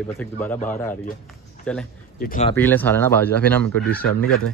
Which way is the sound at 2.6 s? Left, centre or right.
Centre.